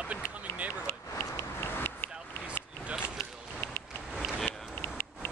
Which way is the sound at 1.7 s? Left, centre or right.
Left.